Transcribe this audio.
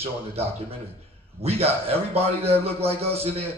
Show in the documentary. We got everybody that looked like us in there.